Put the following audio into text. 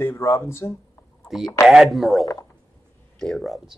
David Robinson. The Admiral, David Robinson.